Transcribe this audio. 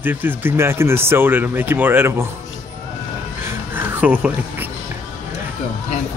Dipped his Big Mac in the soda to make it more edible. Oh my God.